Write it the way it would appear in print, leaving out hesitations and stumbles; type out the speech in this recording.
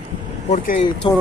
Porque todo.